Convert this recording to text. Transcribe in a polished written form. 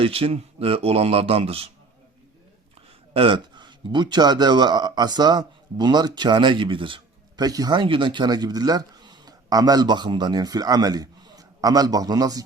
İçin olanlardandır. Evet. Bu kâde ve asa bunlar kâne gibidir. Peki hangi yönden kâne gibidirler? Amel bakımından, yani fil ameli. Amel bakımından nasıl?